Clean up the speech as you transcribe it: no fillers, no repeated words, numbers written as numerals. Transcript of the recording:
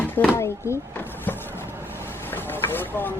드라이기.